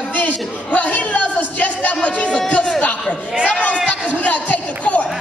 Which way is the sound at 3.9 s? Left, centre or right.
Left.